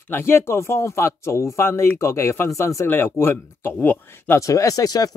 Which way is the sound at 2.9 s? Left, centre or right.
Left.